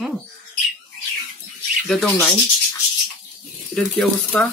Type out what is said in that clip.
এটাতেও নাই। এটার কি অবস্থা?